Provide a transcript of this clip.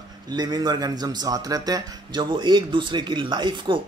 Living organism साथ रहते हैं, जब वो एक दूसरे की लाइफ को।